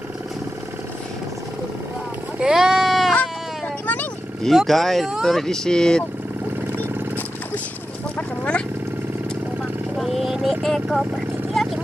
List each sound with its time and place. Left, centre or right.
2.4 s sheep: centre
3.8 s vehicle: left
4.6 s speech: centre
8.2 s a sound: centre
9.9 s vehicle: centre